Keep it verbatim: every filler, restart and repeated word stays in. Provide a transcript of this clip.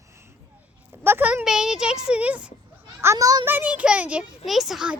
Bakalım beğeneceksiniz. Ama ondan ilk önce. Neyse hadi.